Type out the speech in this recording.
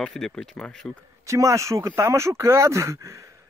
Filho, depois te machuca. Te machuca, tá machucado.